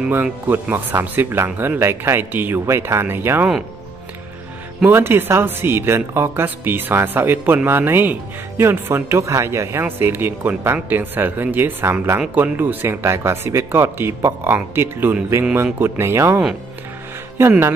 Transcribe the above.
မိူင်းၵုတ်ႈ မွၵ်ႈ 30 လင်ႁိူၼ်း လႆႈၶၢႆႉတီႈယူႇဝႆႉထႃႈၼႆယဝ်ႉ။ မိူဝ်ႈဝၼ်းထီႉ 24 လိူၼ်ဢေႃးၵၢတ်ႉ ပီ 2021 ပူၼ်ႉမႃးၼႆႉ ယွၼ်ႉၾူၼ်တူၵ်းႁႃယႂ်ႇႁႅင်းသေ လိၼ်ၵူၼ်ႇပင်းတဵင်သႂ်ႇႁိူၼ်းယေးသၢမ်လင် ၵူၼ်းလူႉသဵင်ႈတၢႆၵႂႃႇ 11 ၵေႃႉ တီႈပွၵ်ႉဢွင်ႇတိတ်ႉလုၼ်ႇ ဝဵင်းမိူင်းၵုတ်ႈၼႆယဝ်ႉ။ ယွၼ်ႉၼၼ်